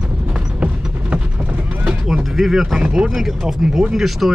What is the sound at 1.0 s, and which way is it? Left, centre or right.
Clip-clop, right.